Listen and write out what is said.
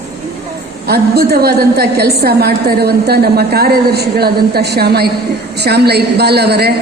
ಅದ್ಭುತವಾದಂಥ ಕೆಲಸ ಮಾಡ್ತಾ ಇರುವಂಥ ನಮ್ಮ ಕಾರ್ಯದರ್ಶಿಗಳಾದಂಥ ಶ್ಯಾಮ್ಲಾ ಇಕ್ಬಾಲ್ ಅವರೇ.